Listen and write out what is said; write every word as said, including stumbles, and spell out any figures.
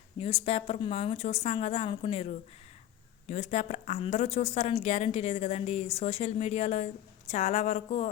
News paper మేము చూస్తాం కదా అనుకునేరు. న్యూస్ పేపర్ అందరూ చూస్తారని గ్యారంటీ లేదు కదండి. సోషల్ మీడియాలో చాలా వరకు.